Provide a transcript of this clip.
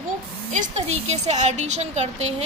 वो इस तरीके से एडिशन करते हैं।